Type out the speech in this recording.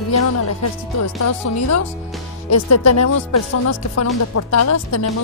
Sirvieron al ejército de Estados Unidos. Tenemos personas que fueron deportadas, tenemos